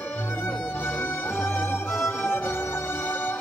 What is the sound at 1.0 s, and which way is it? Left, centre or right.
Music, left.